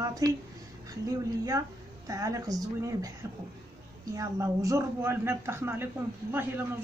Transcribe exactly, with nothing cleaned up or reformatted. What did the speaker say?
خليو ليا تعاليق الزوينين بحالكم. يلا وجربوها البنات، طخنا عليكم والله الا ما.